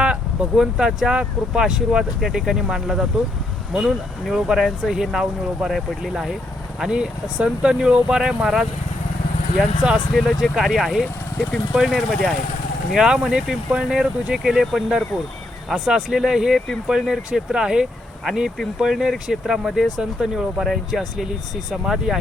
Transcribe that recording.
भगवंताच्या कृपा आशीर्वाद त्या ठिकाणी मानला जातो. म्हणून निळोबारायांचं हे नाव निळोबाराय पडलेलं आहे. आणि संत निळोबाराय महाराज यांचं असलेलं जे कार्य आहे ते पिंपळनेरमध्ये आहे. निळा म्हणे पिंपळनेर तुझे केले पंढरपूर असं असलेलं हे पिंपळनेर क्षेत्र आहे. आणि पिंपळनेर क्षेत्रामध्ये संत निळोबारायांची असलेली समाधी आहे.